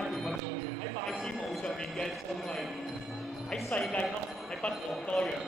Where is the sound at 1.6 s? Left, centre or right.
Centre.